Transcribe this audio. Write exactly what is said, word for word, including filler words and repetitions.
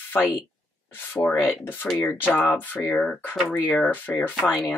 fight for it, for your job, for your career, for your finances.